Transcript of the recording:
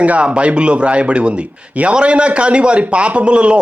బైబిల్లో వ్రాయబడి ఉంది. ఎవరైనా కానీ వారి పాపములలో